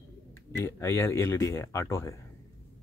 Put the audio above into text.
ये IR LED है, auto है।